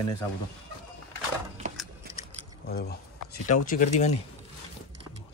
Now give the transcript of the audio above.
मैंने साबु तो। और देखो सीटा ऊंची कर दी मैंने।